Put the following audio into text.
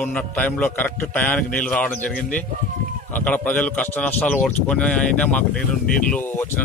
ఉన్న టైంలో కరెక్ట్ టయానికి నీళ్లు రావడం జరిగింది. అక్కడ ప్రజలు కష్ట నష్టాలు ఓర్చుకొని అయినా మాకు నీళ్లు వచ్చిన.